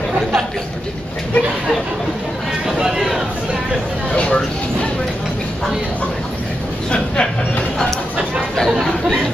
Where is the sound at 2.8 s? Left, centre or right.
Centre.